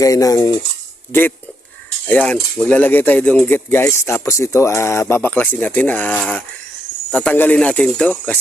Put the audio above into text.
Ng gate. Ayan, maglalagay tayo ng gate, guys. Tapos ito, babaklasin natin. Tatanggalin natin to kasi.